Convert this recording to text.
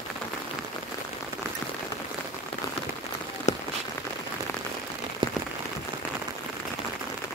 (no speech)